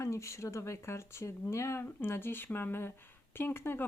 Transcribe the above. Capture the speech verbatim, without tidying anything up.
W środowej karcie dnia na dziś mamy pięknego